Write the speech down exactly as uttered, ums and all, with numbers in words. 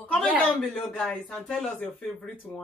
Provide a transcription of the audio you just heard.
Yeah. Comment down below, guys, and tell us your favorite one.